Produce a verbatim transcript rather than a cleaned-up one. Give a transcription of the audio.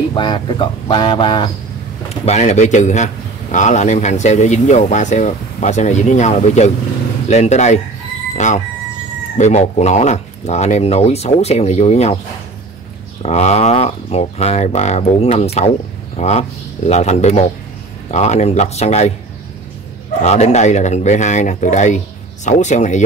Ba cái cọc ba ba ba này là B trừ ha. Đó là anh em hành cell cho dính vô, ba cell ba cell này dính với nhau là B trừ. Lên tới đây, thấy không? bê một của nó nè, là anh em nối sáu cell này vô với nhau. Đó, một hai ba bốn năm sáu. Đó là thành bê một. Đó, anh em lật sang đây. Đó, đến đây là thành bê hai nè, từ đây sáu cell này.